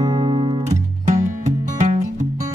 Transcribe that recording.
(no speech)